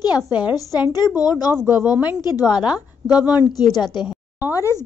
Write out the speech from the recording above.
के affairs central board of government के द्वारा गवर्न किए जाते हैं। और इस